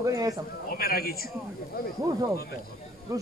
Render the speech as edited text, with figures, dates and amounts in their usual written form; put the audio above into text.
Jesam. Omeragić. Slušao.